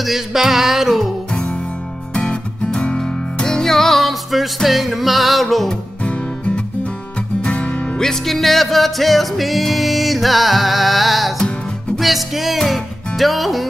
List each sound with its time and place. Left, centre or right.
0.0 s music: centre
2.1 s music: left; by 5.8 s centre
6.0 s music: left
8.0 s music: centre